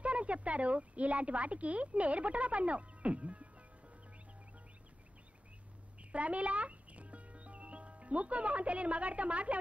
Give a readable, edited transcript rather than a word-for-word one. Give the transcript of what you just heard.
చెప్తారు. ఇలాంటి వాటికి నేను బుట్టలో పన్ను. ప్రమీల, ముక్కు మొహం తెలియని మగాడితో మాట్లాడు.